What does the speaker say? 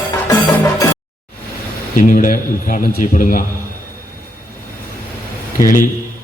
ഇന്നിവിടെ ഉദ്ഘാടനം ചെയ്യപ്പെടുന്ന കേളി.